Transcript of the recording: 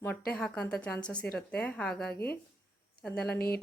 ಮೊಟ್ಟೆ ಹಾಕೋಂಥ ಚಾನ್ಸಸ್ ಇರುತ್ತೆ. ಹಾಗಾಗಿ ಅದನ್ನೆಲ್ಲ ನೀಟಾಗಿ.